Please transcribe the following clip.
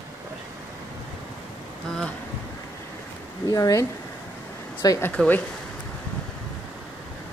We are in. It's very echoey.